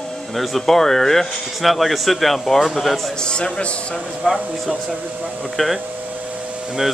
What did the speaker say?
And there's the bar area. It's not like a sit-down bar, but that's... Service bar. We call service bar. Okay. And there's